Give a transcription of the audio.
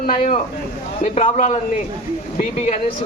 ఉన్నాయో మీ ప్రాబ్లాలన్నీ, బీపీ కానీ.